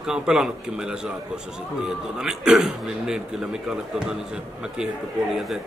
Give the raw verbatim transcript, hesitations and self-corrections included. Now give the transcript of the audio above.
On pelannutkin meillä Saakoissa sitten. Ja tuota, niin, niin, niin, kyllä Mikalle tuota, niin se mäkihyppypuoli jätettiin.